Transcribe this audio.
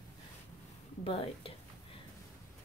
But.